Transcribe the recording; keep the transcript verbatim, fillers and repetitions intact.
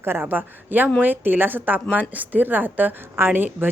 करावा. यामुळे तेलाचं तापमान स्थिर राहतं आणि.